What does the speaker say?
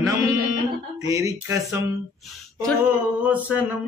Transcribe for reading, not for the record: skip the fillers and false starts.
तेरी कसम ओ सनम।